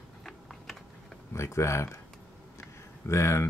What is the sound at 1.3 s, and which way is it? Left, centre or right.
Speech, left.